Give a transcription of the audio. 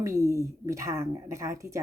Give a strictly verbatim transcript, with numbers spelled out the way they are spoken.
มีมีทางนะคะที่จะ